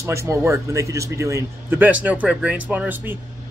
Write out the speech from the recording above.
Much more work when they could just be doing the best no prep grain spawn recipe.